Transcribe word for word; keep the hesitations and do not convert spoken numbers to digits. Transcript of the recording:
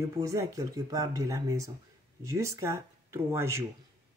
Déposer à quelque part de la maison jusqu'à trois jours.